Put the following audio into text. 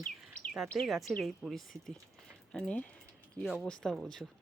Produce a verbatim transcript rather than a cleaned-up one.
তাতে গাছের এই পরিস্থিতি, মানে কি অবস্থা বোঝো।